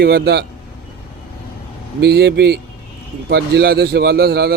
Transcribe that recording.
వద్ద బీజేపీ జిల్లా అధ్యక్షుడు వాల్దాస్ రాధా.